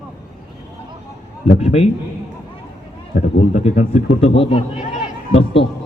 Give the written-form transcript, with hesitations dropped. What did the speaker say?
লক্ষ্মী, একটা গোল তাকে কনসিড করতে হলো। ব্যস্ত।